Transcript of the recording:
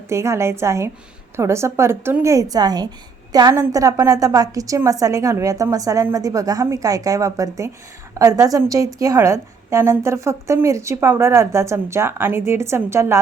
ते घालायचं आहे. थोडंसं परतून घ्यायचं आहे. त्यानंतर आपण आता बाकीचे मसाले घालूया. आता मसाल्यांमध्ये बघा हा मी काय काय वापरते. अर्धा चमचा इतकी हळद, त्यानंतर फक्त मिरची पावडर अर्धा चमचा आणि 1.5 चमचा लाल.